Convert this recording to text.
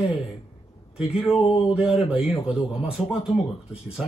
適量であればいいのかどうか、まあそこはともかくとして、